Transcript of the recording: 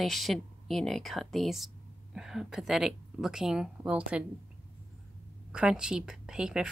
They should, you know, cut these pathetic looking wilted crunchy paper.